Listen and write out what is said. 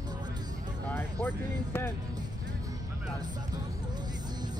All right, 14-10.